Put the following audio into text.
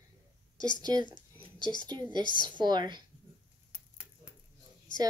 Just do this four. So.